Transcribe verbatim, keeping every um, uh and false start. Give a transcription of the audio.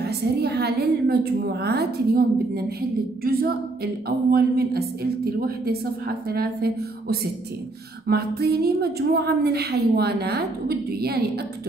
سريعة للمجموعات. اليوم بدنا نحل الجزء الأول من أسئلة الوحدة صفحة ثلاثة وستين. معطيني مجموعة من الحيوانات وبده يعني أكتب.